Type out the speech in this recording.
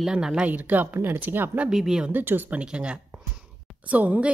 நல்லா இருக்குது அப்படின்னு நினச்சிங்க அப்படின்னா பிபிஏ வந்து சூஸ் பண்ணிக்கோங்க. ஸோ உங்கள்